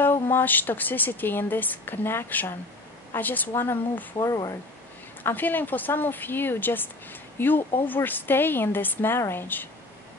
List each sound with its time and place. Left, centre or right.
0.0 s a woman's voice: left
4.2 s speech: left
5.2 s a woman's voice: left